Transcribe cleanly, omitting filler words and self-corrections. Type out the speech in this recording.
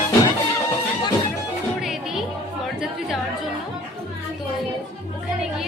পুরো রেডি বরযাত্রী যাওয়ার জন্য। তো ওখানে গিয়ে।